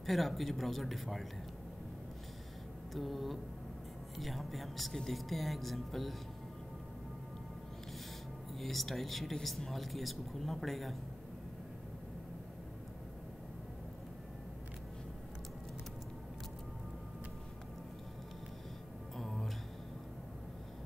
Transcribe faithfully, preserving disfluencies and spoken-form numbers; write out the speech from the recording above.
फिर आपके जो ब्राउज़र डिफ़ॉल्ट है। तो यहाँ पे हम इसके देखते हैं एग्जांपल। ये स्टाइल शीट एक इस्तेमाल किया, इसको खोलना पड़ेगा। और।